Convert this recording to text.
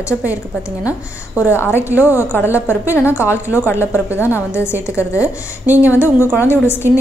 பச்சைப்பயிருக்கு பார்த்தீங்கன்னா ஒரு அரை கிலோ கடலைப்பருப்பு இல்லைன்னா கால் கிலோ கடலைப்பருப்பு தான் நான் வந்து சேர்த்துக்கிறது. நீங்கள் வந்து உங்கள் குழந்தையோட ஸ்கின்